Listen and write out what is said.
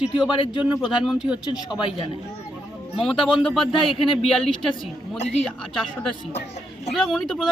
তৃতীয়বারের জন্য প্রধানমন্ত্রী হচ্ছেন, সবাই জানে। মমতা বন্দ্যোপাধ্যায় এখানে 42টা সিট, মোদিজি 400টা সিট, সুতরাং উনি তো।